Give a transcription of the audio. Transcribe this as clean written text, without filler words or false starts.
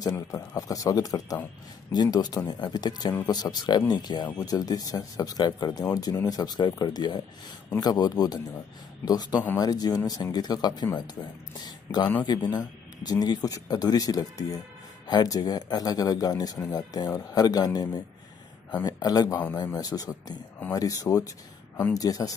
Channel पर आपका स्वागत करता हूं। जिन दोस्तों ने अभी तक चैनल को सब्सक्राइब नहीं किया है वो जल्दी से सब्सक्राइब कर दें और जिन्होंने सब्सक्राइब कर दिया है उनका बहुत बहुत धन्यवाद। दोस्तों, हमारे जीवन में संगीत का काफ़ी महत्व है। गानों के बिना ज़िंदगी कुछ अधूरी सी लगती है। हर जगह अलग अलग गाने सुने जाते हैं और हर गाने में हमें अलग भावनाएं महसूस होती हैं। हमारी सोच, हम जैसा।